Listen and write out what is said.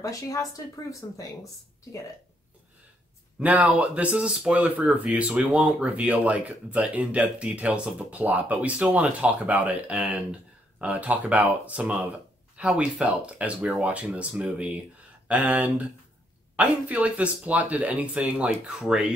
But she has to prove some things to get it. Now, this is a spoiler-free review, so we won't reveal, like, the in-depth details of the plot, but we still want to talk about it and talk about some of how we felt as we were watching this movie. And I didn't feel like this plot did anything, like, crazy.